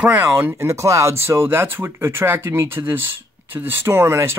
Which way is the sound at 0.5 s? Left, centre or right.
Right.